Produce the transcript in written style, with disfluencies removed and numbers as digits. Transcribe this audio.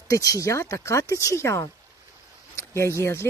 Течія, така течія. Я еле.